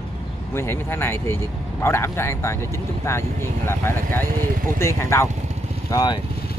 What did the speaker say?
Nguy hiểm như thế này thì bảo đảm cho an toàn cho chính chúng ta dĩ nhiên là phải là cái ưu tiên hàng đầu. Rồi.